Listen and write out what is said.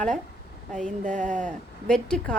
இந்த வெற்று.